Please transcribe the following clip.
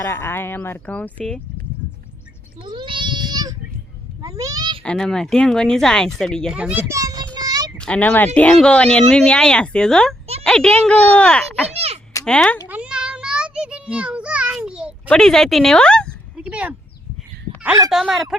આ અમાર ઘઉં છે. અને અમાર ઢેંગો ની જો આય સડી ગયા સમજો. અને અમાર ઢેંગો અને એની મમ્મી આયા છે જો. એ ઢેંગો, હે પડી જાય નહીં હો. હાલો તો અમારે.